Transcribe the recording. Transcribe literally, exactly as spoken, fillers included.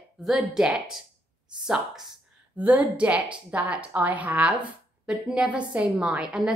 The debt sucks. The debt that I have, but never say my. And there's